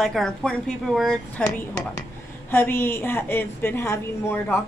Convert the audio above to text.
Like our important paperwork. Hubby, hold on. Hubby has been having more doctor.